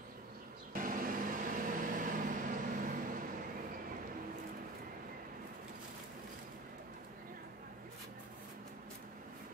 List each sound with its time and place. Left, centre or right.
0.7 s vehicle: right